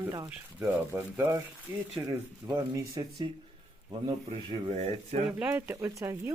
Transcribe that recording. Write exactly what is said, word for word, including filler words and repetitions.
Бандаж. Да, бандаж. І через два місяці воно приживеться. Уявляєте, оця гілка.